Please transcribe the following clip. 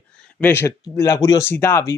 Invece la curiosità vi,